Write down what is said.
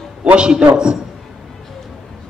What she does.